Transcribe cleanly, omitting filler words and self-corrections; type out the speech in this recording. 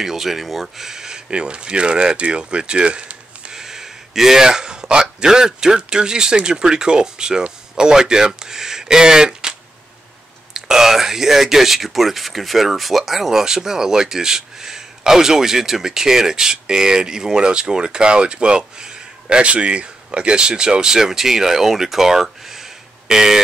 Anymore. Anyway, you know that deal. But yeah, these things are pretty cool. So I like them. And yeah, I guess you could put a Confederate flag. I don't know. Somehow I like this. I was always into mechanics, and even when I was going to college, well, actually, I guess since I was 17, I owned a car, and